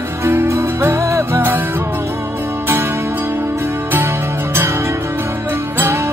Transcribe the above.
夢。